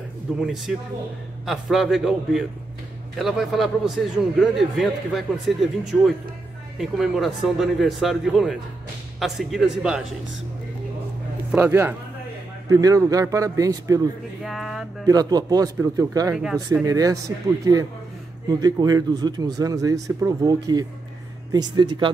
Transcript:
Do município, a Flávia Galbeiro. Ela vai falar para vocês de um grande evento que vai acontecer dia 28, em comemoração do aniversário de Rolândia. A seguir as imagens. Flávia, em primeiro lugar, parabéns pela tua posse, pelo teu cargo. Obrigada, você merece, porque no decorrer dos últimos anos aí você provou que tem se dedicado.